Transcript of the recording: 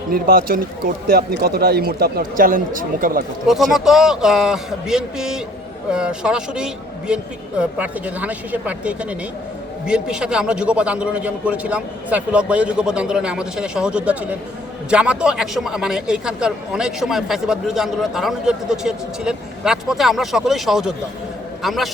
নির্বাচন করতে আপনি কতটা এই মুহূর্তে আপনার চ্যালেঞ্জ মোকাবেলা করতে হচ্ছে? প্রথমত বিএনপি সরাসরি বিএনপি প্রার্থী, যে ধানের শীষের প্রার্থী এখানে নেই। বিএনপির সাথে আমরা যুগপৎ আন্দোলনে যেমন করেছিলাম, সাইফুল হক ভাইও যুগপৎ আন্দোলনে আমাদের সাথে সহযোদ্ধা ছিলেন। জামাতও একসময় মানে এইখানকার অনেক সময় ফ্যাসিবাদ বিরোধী আন্দোলনে তারাও নির্যাতিত ছিলেন। রাজপথে আমরা সকলেই সহযোদ্ধা। আমরা।